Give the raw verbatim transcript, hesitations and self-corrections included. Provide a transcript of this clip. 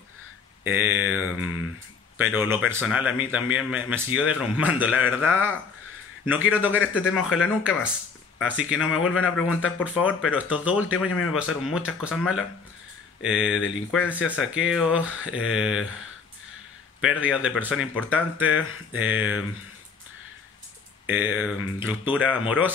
Eh, pero lo personal a mí también me, me siguió derrumbando. La verdad, no quiero tocar este tema, ojalá nunca más. Así que no me vuelvan a preguntar, por favor, pero estos dos últimos años a mí me pasaron muchas cosas malas. Eh, delincuencia, saqueos, eh, pérdidas de personas importantes, eh, eh, ruptura amorosa.